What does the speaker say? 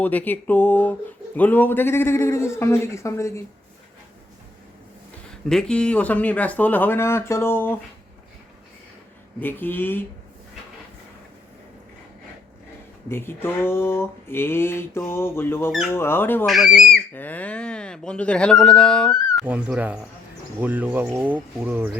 দেখি একটু গোলুবাবু, দেখি দেখি দেখি দেখি দেখি, সামনে দেখি, সামনে দেখি, দেখি। ওসব নিয়ে ব্যস্ত হলে হবে না, চলো দেখি দেখি তো। এই তো গুল্লুবাবু, আরে বাবা রে, হ্যাঁ বন্ধুদের হ্যালো বলে দাও। বন্ধুরা, গুল্লুবাবু পুরো।